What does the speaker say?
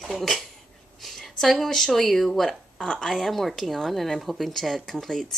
So I'm going to show you what I am working on and I'm hoping to complete.